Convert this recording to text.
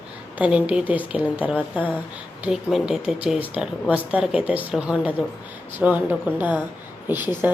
తన ఇంటికి తీసుకెళ్ళిన తర్వాత ట్రీట్మెంట్ అయితే చేయిస్తాడు. వస్తారకైతే స్పృహ ఉండదు. స్పృహ ఉండకుండా రిషి సార్.